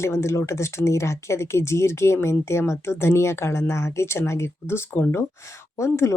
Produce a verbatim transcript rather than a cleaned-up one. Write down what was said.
ಒಂದು ಲೋಟದಷ್ಟು ನೀರು ಹಾಕಿ ಅದಕ್ಕೆ ಜೀರಿಗೆ, ಮೆಂತ್ಯ ಮತ್ತು ಧನಿಯಾ ಕಾಳನ್ನು ಹಾಕಿ ಚೆನ್ನಾಗಿ ಕುದಿಸ್ಕೊಂಡು ಒಂದು.